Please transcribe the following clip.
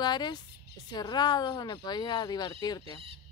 Lugares cerrados donde podés ir a divertirte.